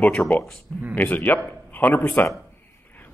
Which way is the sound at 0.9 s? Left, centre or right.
Left.